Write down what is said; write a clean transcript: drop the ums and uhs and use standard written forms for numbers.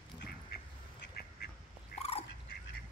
(no speech)